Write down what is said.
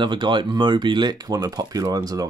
Another guy, Moby Lick, one of the popular ones, and